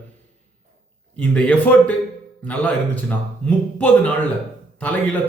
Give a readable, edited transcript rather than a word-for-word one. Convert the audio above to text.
இந்த எஃபர்ட்டு நல்லா இருந்துச்சுன்னா 30 நாளில் தலைகீழ.